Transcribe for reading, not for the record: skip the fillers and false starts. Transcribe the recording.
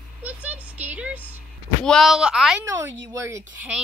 What's up, skaters? Well, I know you where you came.